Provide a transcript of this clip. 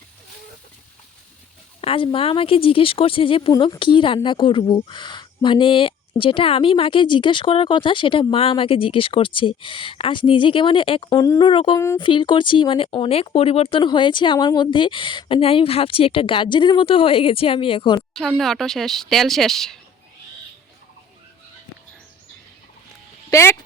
আজ মা আমাকে জিজ্ঞেস করছে যে পুনম কী রান্না করব, মানে যেটা আমি মাকে জিজ্ঞেস করার কথা সেটা মা আমাকে জিজ্ঞেস করছে। আজ নিজেকে মানে এক অন্যরকম ফিল করছি, মানে অনেক পরিবর্তন হয়েছে আমার মধ্যে, মানে আমি ভাবছি একটা গার্জেনের মতো হয়ে গেছি আমি এখন। সামনে অটো শেষ, তেল শেষ, ব্যাগ।